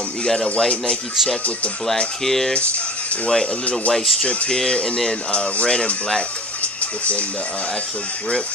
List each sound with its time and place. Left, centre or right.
0.2 s speech: centre
2.0 s speech: centre
3.9 s speech: centre; by 7.2 s left